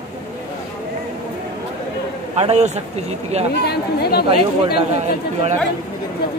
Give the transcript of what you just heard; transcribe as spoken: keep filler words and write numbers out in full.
आड़ा यो शक्ति जीत गया, इनका यो गोल्ड आ गया एल पी वाला का।